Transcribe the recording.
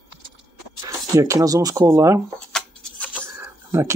E aqui nós vamos colar aqui.